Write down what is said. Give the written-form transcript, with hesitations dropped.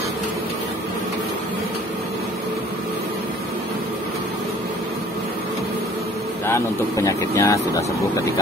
Dan untuk penyakitnya sudah sembuh ketika